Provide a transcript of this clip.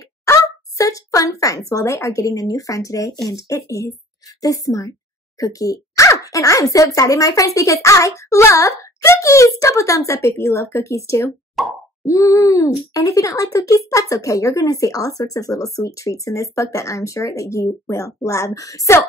Oh, such fun friends. Well, they are getting a new friend today, and it is the Smart Cookie. Ah, and I am so excited, my friends, because I love cookies. Double thumbs up if you love cookies too. And if you don't like cookies, that's okay. You're going to see all sorts of little sweet treats in this book that I'm sure that you will love. So